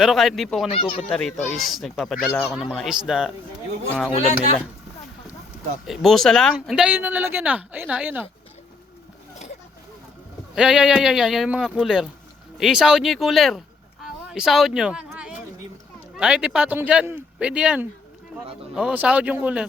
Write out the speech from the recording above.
Pero kahit di po ako nagpupunta rito is nagpapadala ako ng mga isda, mga ulam nila. Eh, buhos na lang? Hindi, ayun na lalagyan na. Ayun na, ayun na. Ay, ay, ay, ay, ay, ay, yung mga cooler. Isahod nyo yung cooler. Isahod nyo. Kahit ipatong dyan, pwede yan. Oo, sahod yung cooler.